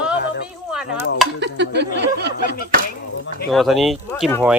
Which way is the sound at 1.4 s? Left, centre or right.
Right.